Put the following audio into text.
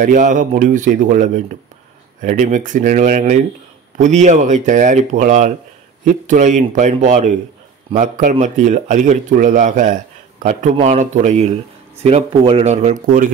சரியாக முடிவு செய்து கொள்ள வேண்டும். ரெடிமிக்ஸ் நிறுவனங்களின் புதிய வகை தயாரிப்புகளால் இத்துறையின் பயன்பாடு மக்கள் மத்தியில் அதிகரித்துள்ளதாக கட்டுமானத் துறையில் சிறப்பு வல்லுநர்கள் கூறுகின்றனர்.